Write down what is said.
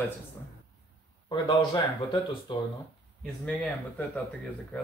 Продолжаем вот эту сторону. Измеряем вот этот отрезок.